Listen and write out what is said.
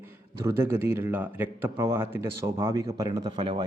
ദ്രുതഗതിയിലുള്ള രക്തപ്രവാഹത്തിൻ്റെ സ്വാഭാവിക പരിണത ഫലമായി.